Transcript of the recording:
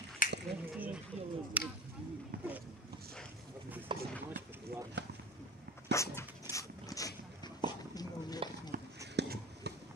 Ладно, если одиночка, то ладно.